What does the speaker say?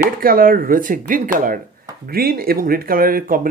Red colour রয়েছে, green colour, green এবং red কালারের।